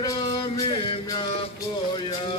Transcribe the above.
Мякоя.